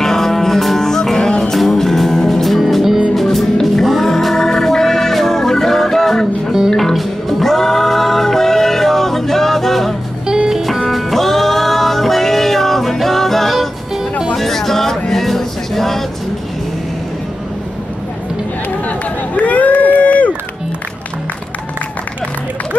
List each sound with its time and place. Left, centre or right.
0.0 s music: centre
10.2 s music: centre
10.9 s music: centre
18.9 s run: left